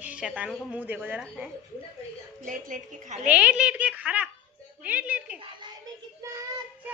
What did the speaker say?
शैतान का मुंह देखो जरा, है लेट लेट के खा रहा, लेट लेट के खा रहा, लेट लेट के। कितना।